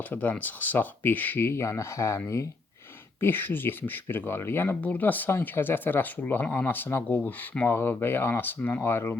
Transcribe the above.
6-dan çıxsaq 5-i, yəni həni 571 qalır. Yəni burada sanki Həzrəti Rəsulullahın anasına qovuşmağı və ya anasından ayrılmağı.